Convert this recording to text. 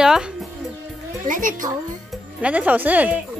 Đó. Lấy cái thầu. Lấy cái thầu sư.